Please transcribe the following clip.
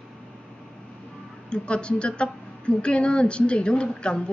그러니까 진짜 딱 보기에는 진짜 이 정도밖에 안 보여.